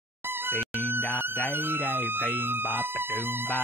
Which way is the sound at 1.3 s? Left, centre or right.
Left.